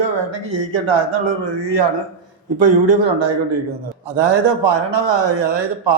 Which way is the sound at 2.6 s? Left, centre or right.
Right.